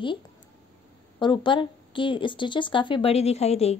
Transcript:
और ऊपर की स्टिचेस काफ़ी बड़ी दिखाई देगी।